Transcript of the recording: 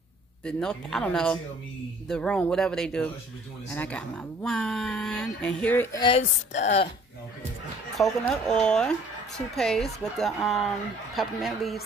The note, I don't know, the room, whatever they do. And I got my wine. And here is the coconut oil toothpaste with the peppermint leaves.